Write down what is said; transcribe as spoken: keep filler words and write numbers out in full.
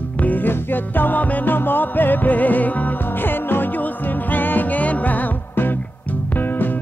If you don't want me no more, baby, ain't no use in hanging round.